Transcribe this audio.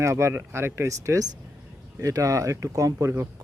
আবার আরেকটা স্টেজ, এটা একটু কম পরিপক্ক।